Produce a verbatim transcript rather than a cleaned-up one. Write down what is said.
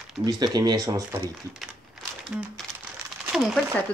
Visto che i miei sono spariti. Mm. Comunque il set.